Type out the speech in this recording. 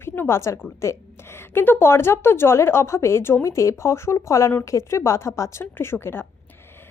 বিভিন্ন বাজারগুলোতে। কিন্তু পর্যাপ্ত জলের অভাবে জমিতে ফসল ফলানোর ক্ষেত্রে বাধা পাচ্ছেন কৃষকেরা।